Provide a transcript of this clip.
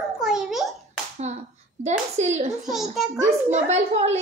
କହିବି? ହଁ, then this mobile phone.